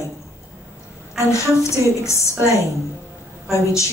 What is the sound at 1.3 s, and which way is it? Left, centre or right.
A woman's voice, left.